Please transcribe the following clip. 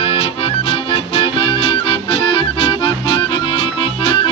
(no speech)